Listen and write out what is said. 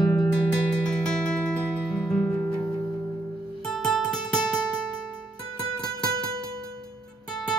(no speech)